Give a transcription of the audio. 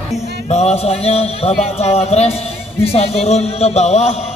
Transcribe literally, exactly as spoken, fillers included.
Bahwasanya Bapak Cawapres bisa turun ke bawah.